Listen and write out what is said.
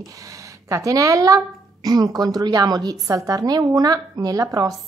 Catenella, controlliamo di saltarne una, nella prossima.